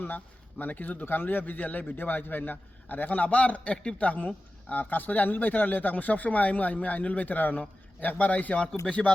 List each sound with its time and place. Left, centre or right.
0.6 s speech: left